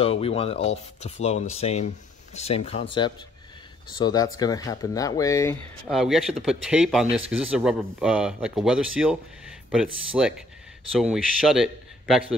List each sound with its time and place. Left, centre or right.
0.0 s speech: left
4.0 s speech: centre
5.9 s speech: centre